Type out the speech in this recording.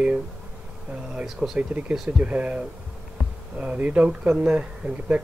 इसको सही तरीके से जो है रीड आउट करना है, यानी कि।